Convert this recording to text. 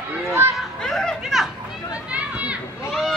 Bien.